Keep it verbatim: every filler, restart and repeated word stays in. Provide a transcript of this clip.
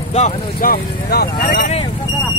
దా, దా, దా.